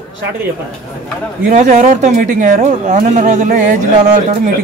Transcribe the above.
షార్ట్గా చెప్పండి. ఈ రోజు ఎవరెవరితో మీటింగ్ అయ్యారు? రానున్న రోజుల్లో ఏ జిల్లాల వాళ్ళతో మీటింగ్?